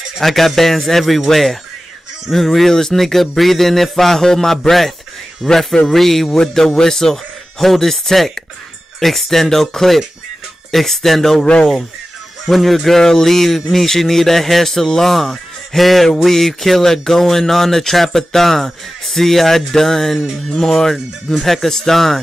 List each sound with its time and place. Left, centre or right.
0.2 s speech: centre
12.4 s speech: centre
20.9 s speech: centre